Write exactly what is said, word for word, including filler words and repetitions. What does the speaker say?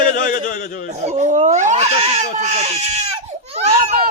গেছে, হয়ে গেছে, হয়ে গেছে, হয়ে গেছে। আচ্ছা, ঠিক আছে, ঠিক আছে।